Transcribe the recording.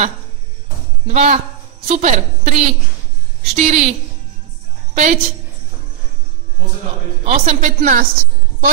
2, super, 3, 4, 5, 8, 15.